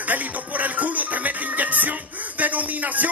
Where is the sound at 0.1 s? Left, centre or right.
Right.